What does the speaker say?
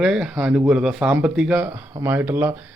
അനുകൂലത, സാമ്പത്തികമായിട്ടുള്ള.